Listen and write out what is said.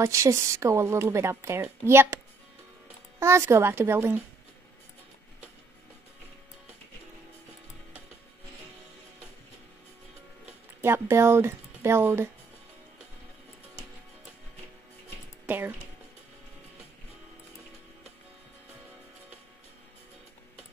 Let's just go a little bit up there. Yep. Let's go back to building. Yep, build, build. There.